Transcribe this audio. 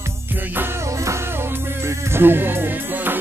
Can you feel me? Big Two.